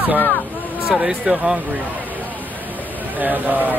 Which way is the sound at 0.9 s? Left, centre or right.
Centre.